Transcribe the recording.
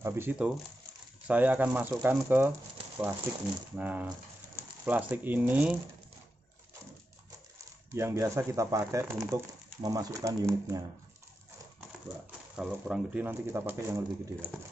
Habis itu saya akan masukkan ke plastik ini. Nah, plastik ini yang biasa kita pakai untuk memasukkan unitnya. Coba, kalau kurang gede nanti kita pakai yang lebih gede lagi.